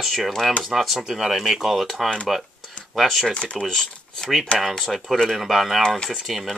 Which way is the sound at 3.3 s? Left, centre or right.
Left.